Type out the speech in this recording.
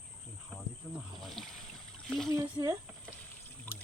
হাওয়া দিতে না হাওয়ায়। কি হয়েছে?